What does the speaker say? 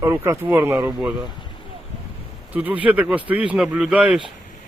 Рукотворна робота. Тут взагалі тако стоїш, наблюдаєш.